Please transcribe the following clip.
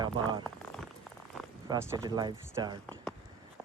আবার frustrated life start.